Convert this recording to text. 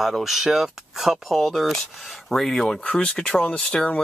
Auto shift, cup holders, radio and cruise control on the steering wheel.